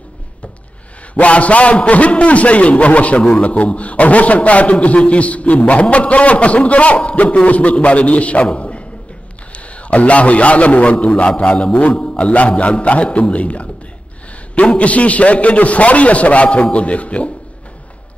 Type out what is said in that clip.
वो आसान तुहिब्बू शैअन वहुव शर्रुल लकुम, और हो सकता है तुम किसी चीज की मोहब्बत करो और पसंद करो जबकि उसमें तुम्हारे लिए शर हो। अल्लाह यअलमु व अंतुम ला तअलमून, अल्लाह जानता है तुम नहीं जानते। तुम किसी शय के जो फौरी असरात हैं उनको देखते हो।